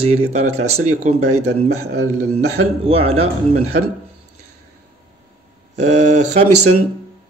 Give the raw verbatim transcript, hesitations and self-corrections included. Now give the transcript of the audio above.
لإطارات العسل يكون بعيد عن النحل وعلى المنحل. آه، خامسا.